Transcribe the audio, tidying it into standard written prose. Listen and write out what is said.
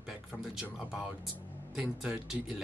Back from the gym about 10:30,